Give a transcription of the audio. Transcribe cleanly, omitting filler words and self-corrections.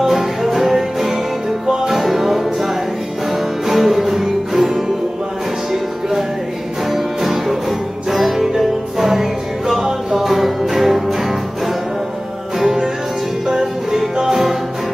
เคยมีแต่ความเหงาใจ เมื่อมีคุณเข้ามาชิดใกล้ ก็อุ่นใจดังไฟที่ร้อนตอนเหน็บ หนาวหรือจะเป็นในตอน